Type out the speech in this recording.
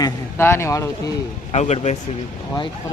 10नी वाढवती. अवघड परिस्थिती. वाईट.